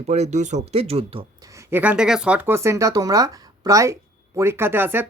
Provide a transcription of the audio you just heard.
বিপরীত দুই শক্তির যুদ্ধ। এখান থেকে শর্ট কোশ্চেনটা তোমরা প্রায় পরীক্ষাতে আসে।